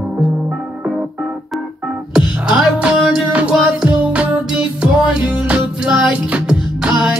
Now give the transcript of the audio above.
I wonder what the world before you looked like. I